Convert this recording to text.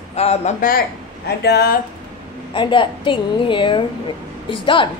I'm back, and that thing here is done.